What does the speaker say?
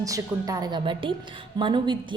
ఎంచుకుంటారు కాబట్టి మనువిద్య.